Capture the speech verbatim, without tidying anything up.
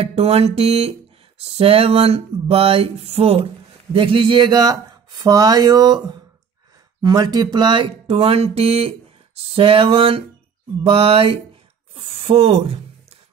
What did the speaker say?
Twenty seven by four. देख लीजिएगा, five multiply twenty seven by four.